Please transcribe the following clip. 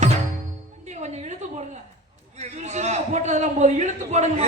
வண்டியை கொஞ்சம் இழுத்து போடுங்க. சுறுசுறுப்பா போட்டதெல்லாம் போதும், இழுத்து போடுங்க.